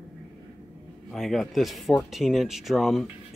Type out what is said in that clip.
I got this 14-inch drum.